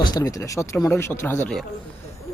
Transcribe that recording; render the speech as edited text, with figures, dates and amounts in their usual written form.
সস্তার ভিতরে 17 model, 17,000 Real.